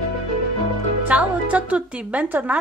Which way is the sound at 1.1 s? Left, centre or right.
Right.